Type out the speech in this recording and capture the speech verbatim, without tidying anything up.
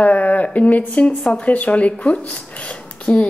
Euh, une médecine centrée sur l'écoute qui